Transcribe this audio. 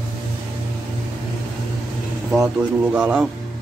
Volta hoje no lugar lá, ó.